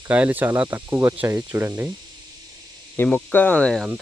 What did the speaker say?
కాయలు చాలా తక్కువగా వచ్చాయి చూడండి. ఈ మొక్క అంత.